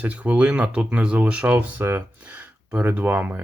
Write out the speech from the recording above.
Хвилин, а тут не залишав все перед вами.